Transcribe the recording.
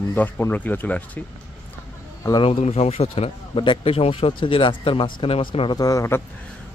10-15 kilo চলে আসছি। আল্লাহর মতো কোনো সমস্যা হচ্ছে না, বাট একটাই সমস্যা হচ্ছে যে রাস্তার মাঝখানে মাঝখানে হঠাৎ হঠাৎ।